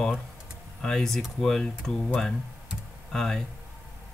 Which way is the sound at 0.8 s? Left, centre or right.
Centre.